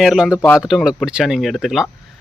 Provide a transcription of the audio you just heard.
நேரில் வந்து பார்த்துட்டு உங்களுக்கு பிடிச்சா நீங்கள் எடுத்துக்கலாம்.